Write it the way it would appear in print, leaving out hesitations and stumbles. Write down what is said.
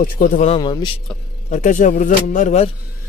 Çikolata falan varmış. Arkadaşlar burada bunlar var.